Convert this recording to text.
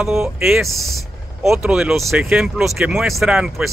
Es otro de los ejemplos que muestran pues